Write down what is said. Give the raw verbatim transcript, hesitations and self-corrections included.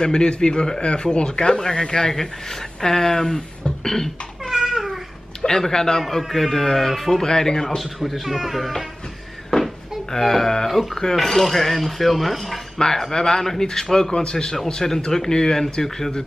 Ben benieuwd wie we uh, voor onze camera gaan krijgen. Um, en we gaan dan ook uh, de voorbereidingen, als het goed is, nog uh, uh, ook uh, vloggen en filmen. Maar ja, we hebben haar nog niet gesproken, want ze is ontzettend druk nu. En natuurlijk de